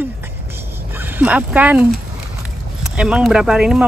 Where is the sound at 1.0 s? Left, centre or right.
Centre.